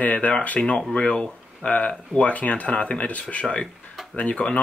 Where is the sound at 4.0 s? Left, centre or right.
Centre.